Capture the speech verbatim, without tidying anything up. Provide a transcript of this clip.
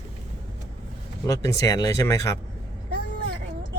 รถเป็นแสนเลยใช่ไหมครับ รถเหมือน